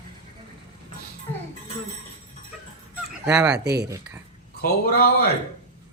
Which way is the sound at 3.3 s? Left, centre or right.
Centre.